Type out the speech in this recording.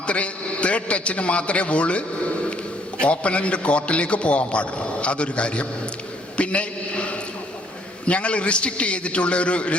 Third ടച്ചിന് മാത്രമേ ball opponent കോർട്ടിലേക്ക് പോകാൻ പാടുള്ളൂ. അതൊരു കാര്യം. പിന്നെ ഞങ്ങൾ റിസ്ട്രിക്റ്റ് ചെയ്തിട്ടുള്ള ഒരു